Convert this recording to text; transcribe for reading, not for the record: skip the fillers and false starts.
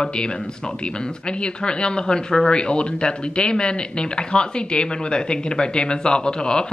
Or daemons, not demons. And he is currently on the hunt for a very old and deadly daemon named, I can't say daemon without thinking about Damon Salvatore.